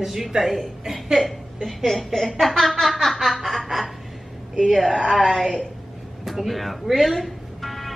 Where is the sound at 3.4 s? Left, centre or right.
Centre.